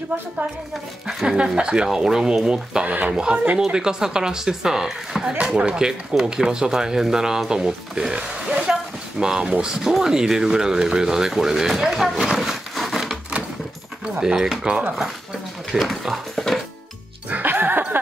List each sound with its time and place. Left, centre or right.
1.0 s speech: centre
2.9 s speech: right
3.5 s speech: centre
5.4 s speech: centre
12.4 s a sound: centre
14.2 s speech: centre
15.7 s speech: centre
17.3 s music: right